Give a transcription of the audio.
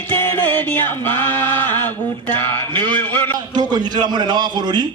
Itĩrĩria maguta. Nĩ ũyũ. Tũkũnyitĩra mũnene wa bũrũri.